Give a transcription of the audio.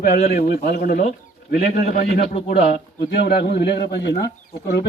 అడగలేవు. పాల్గొండలో విలేకరుగా పనిచేసినప్పుడు కూడా ఉద్యోగం రాకముందు విలేకరుగా పనిచేసిన ఒక్క రూపాయి.